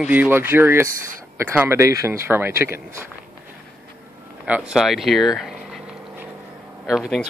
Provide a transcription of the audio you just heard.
The luxurious accommodations for my chickens. Outside here, everything's